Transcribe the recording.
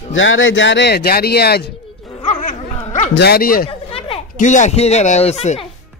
जा रहे जा रहे जा रही है आज, जा रही है। क्यों जा रही है, कह रहा है उससे।